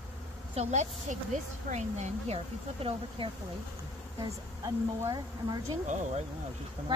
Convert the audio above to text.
So let's take this frame then here. If you flip it over carefully, there's a more emerging. Oh, right now, she's coming.